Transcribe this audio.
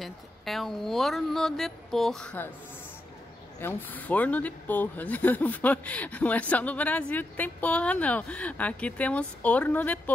Gente, é um horno de porras. É um forno de porras. Não é só no Brasil que tem porra, não. Aqui temos horno de porras.